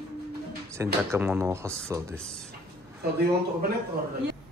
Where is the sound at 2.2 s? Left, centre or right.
Centre.